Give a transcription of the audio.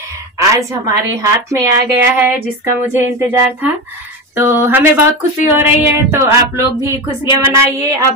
आज हमारे हाथ में आ गया है, जिसका मुझे इंतजार था। तो हमें बहुत खुशी हो रही है, तो आप लोग भी खुशियां मनाइए। आप।